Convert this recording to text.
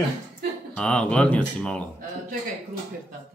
A, ogladnio si malo. Čekaj, krumpir, tata.